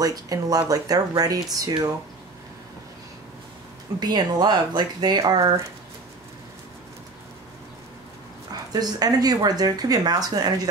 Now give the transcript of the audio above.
Like in love, like they're ready to be in love. Like they are, there's this energy where there could be a masculine energy.